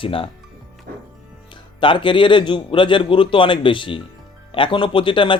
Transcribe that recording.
না। তার ক্যারিয়ারে যুবরাজের গুরুত্ব অনেক বেশি। এখনও প্রতিটা ম্যাচ।